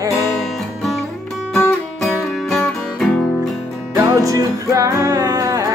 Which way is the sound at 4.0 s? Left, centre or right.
Right.